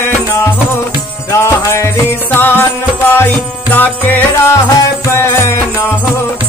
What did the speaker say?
ना हो, राह रिसान पाई ताके राह पे ना हो।